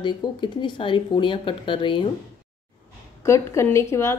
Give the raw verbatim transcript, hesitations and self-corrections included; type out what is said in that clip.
देखो कितनी सारी पूड़ियाँ कट कर रही हूँ। कट करने के बाद।